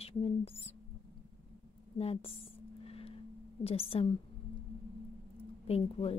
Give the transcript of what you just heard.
That's just some pink wool.